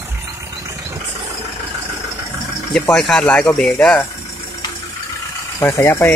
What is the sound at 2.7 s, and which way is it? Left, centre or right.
Speech, centre.